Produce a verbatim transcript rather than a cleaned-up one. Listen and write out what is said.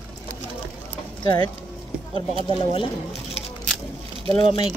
Kahit, or baka dalawa lang. Dalawa may.